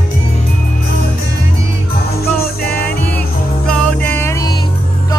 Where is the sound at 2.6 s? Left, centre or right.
Left.